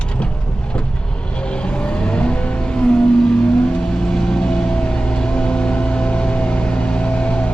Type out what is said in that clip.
(no speech)